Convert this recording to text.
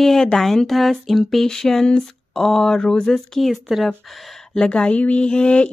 ये है dianthus, impatience और रोजेस की इस तरफ लगाई हुई है।